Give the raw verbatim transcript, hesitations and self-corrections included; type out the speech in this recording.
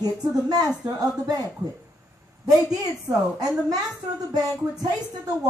It to the master of the banquet. They did so, and the master of the banquet tasted the